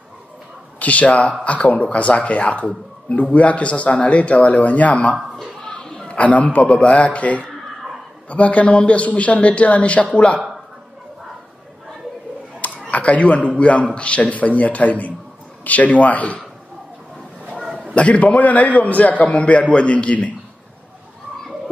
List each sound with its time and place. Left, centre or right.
0.7 s a man's voice: left
5.2 s a sound: centre
5.7 s a sound: left
6.1 s a man's voice: left
12.9 s a man's voice: left
17.9 s a man's voice: left